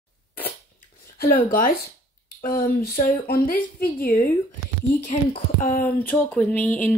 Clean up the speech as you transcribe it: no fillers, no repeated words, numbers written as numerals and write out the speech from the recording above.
Hello guys. So on this video, you can talk with me in